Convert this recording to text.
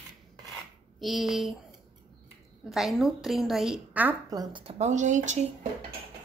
E vai nutrindo aí a planta, tá bom, gente?